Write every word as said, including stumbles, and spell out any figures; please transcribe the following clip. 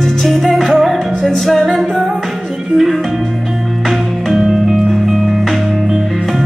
To teeth and claws and slamming doors at you.